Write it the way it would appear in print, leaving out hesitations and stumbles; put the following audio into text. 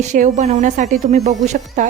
शेव बनवण्यासाठी तुम्ही बघू शकता.